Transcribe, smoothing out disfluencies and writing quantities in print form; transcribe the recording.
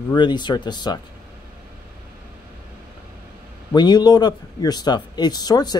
Really start to suck. When you load up your stuff, it sorts it.